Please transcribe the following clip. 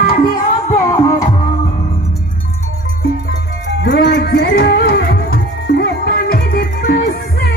Di obo-obo buah jeruk upami.